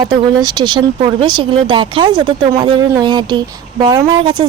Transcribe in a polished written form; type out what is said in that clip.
কতগুলো স্টেশন পড়বে সেগুলো দেখায়, যাতে তোমাদেরও নৈহাটি বড় মায়ের কাছে।